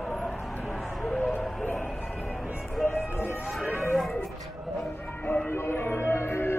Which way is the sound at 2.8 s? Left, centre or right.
Left.